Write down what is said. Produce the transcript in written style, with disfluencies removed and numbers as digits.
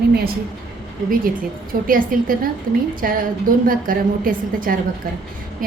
मी अशी उभी घेतली. छोटी असतील तर ना तुम्ही दोन भाग करा, मोठी असतील तर चार भाग करा. मी.